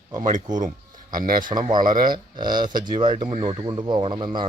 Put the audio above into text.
മണിക്കൂറും അന്വേഷണം വളരെ സജീവമായിട്ട് മുന്നോട്ട് കൊണ്ടുപോകണമെന്നാണ്.